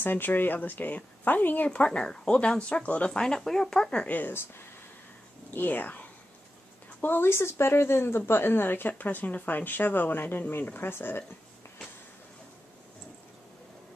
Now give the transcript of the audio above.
Century of this game. Finding your partner. Hold down circle to find out where your partner is. Yeah. Well, at least it's better than the button that I kept pressing to find Sheva when I didn't mean to press it.